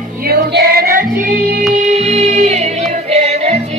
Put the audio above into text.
You can achieve, you can achieve.